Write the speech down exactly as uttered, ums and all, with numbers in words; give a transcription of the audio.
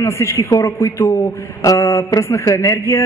На всички хора, които а, пръснаха енергия.